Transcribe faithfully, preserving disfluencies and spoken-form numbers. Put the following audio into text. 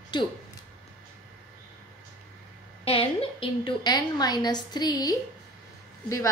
two. N into n minus three.